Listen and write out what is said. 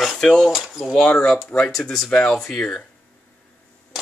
Fill the water up right to this valve here.